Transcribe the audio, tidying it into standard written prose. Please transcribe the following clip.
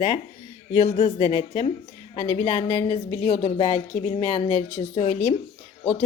Yıldız Denetim. Hani bilenleriniz biliyordur belki, bilmeyenler için söyleyeyim.